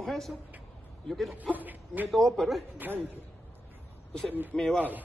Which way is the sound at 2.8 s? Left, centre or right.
Right.